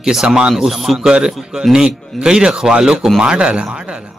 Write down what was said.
के समान उस सूकर ने कई रखवालों को मार डाला।